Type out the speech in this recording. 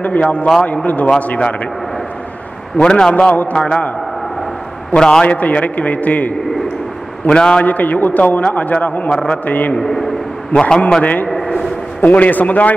யா அல்லாஹ் என்று துவா செய்தார்கள். உடனே அல்லாஹு தஆலா ஒரு ஆயத்தை இறக்கி வைத்து, உலாயிக யுத்தௌன அஜரஹும் மர்ரத்தையின், முஹம்மதே உங்களுடைய சமுதாய